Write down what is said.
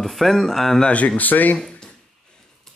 The fin, and as you can see,